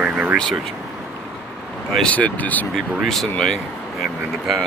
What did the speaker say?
The research. I said to some people recently and in the past.